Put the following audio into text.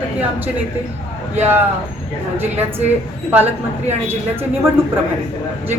की आमचे नेते, या जिल्ह्याचे पालकमंत्री आणि जिल्ह्याचे निवडणूक प्रभारी जे.